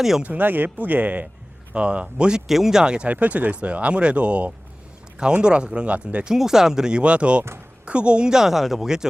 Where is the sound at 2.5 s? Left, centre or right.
Centre.